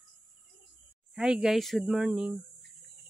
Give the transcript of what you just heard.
Hi guys, good morning.